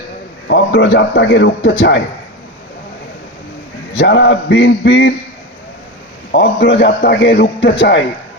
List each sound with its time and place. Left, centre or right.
0.4 s a man's voice: left
3.9 s a man's voice: left
6.3 s a man's voice: left